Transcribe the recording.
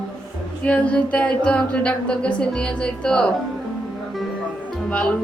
কেউ যদি আইতো, একটা ডাক্তার কাছে নিয়ে যাইতো, ভালো।